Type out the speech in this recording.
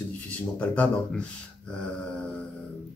Difficilement palpable, hein.